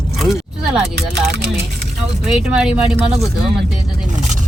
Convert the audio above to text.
ಎಷ್ಟು ಸಲ ಆಗಿದೆ ಅಲ್ಲ? ವೇಟ್ ಮಾಡಿ ಮಾಡಿ ಮಲಗುದು, ಮತ್ತೆ ಇದು ತಿನ್ನುದು.